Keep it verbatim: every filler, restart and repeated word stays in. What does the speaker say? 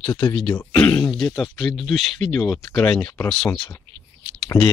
Это видео. Где-то в предыдущих видео, вот крайних про солнце, где